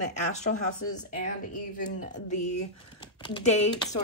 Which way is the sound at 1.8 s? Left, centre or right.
Left.